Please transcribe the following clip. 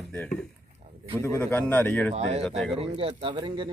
ދޭށި. ގުދު ގުދު ކަންނާލި އިޔަޑަސް ދޭ 100 ރުފިޔާ. ތަވެރިންގެ.